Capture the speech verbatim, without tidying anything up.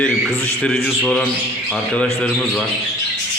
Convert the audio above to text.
Kızıştırıcı soran arkadaşlarımız var.